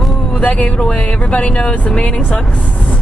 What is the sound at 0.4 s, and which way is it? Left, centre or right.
Speech, left.